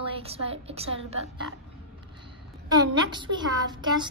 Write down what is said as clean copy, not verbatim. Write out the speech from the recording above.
Really excited about that. And next we have Gas.